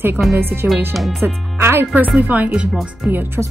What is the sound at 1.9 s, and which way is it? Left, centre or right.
Speech, right.